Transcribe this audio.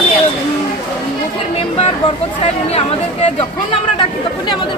বুথের মেম্বার বরকত সাহেব, উনি আমাদেরকে যখন আমরা ডাকি তখনই আমাদের।